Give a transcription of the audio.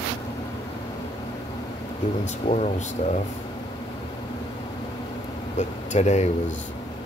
Doing squirrel stuff. But today was